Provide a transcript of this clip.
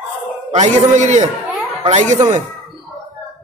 पढ़ाई के समय गिरी है? पढ़ाई के समय।